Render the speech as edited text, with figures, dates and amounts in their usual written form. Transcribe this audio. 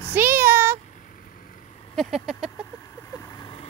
See ya!